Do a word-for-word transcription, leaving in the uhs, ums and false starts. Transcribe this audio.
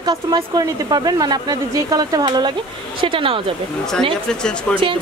Customise করে নিতে পারবেন, মানে আপনাদের যে কালারটা ভালো লাগে সেটা নেওয়া যাবে। চাইলে আপনি চেঞ্জ করে নিতে।